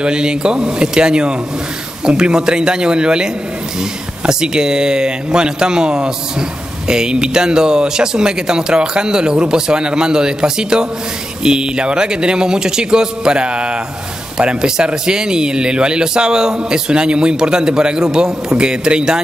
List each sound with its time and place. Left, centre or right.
0.0 s speech: centre
4.3 s speech: centre